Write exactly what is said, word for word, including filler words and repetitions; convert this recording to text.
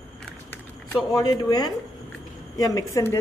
So all you're doing, you're mixing this.